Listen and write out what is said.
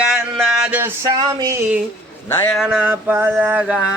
Jagannath స్వామి నయన పదగా.